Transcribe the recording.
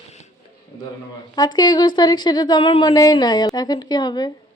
আজকে 21 তারিখ, সেটা তো আমার মনেই নাই। এখন কি হবে?